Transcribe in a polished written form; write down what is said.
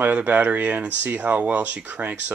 My other battery in and see how well she cranks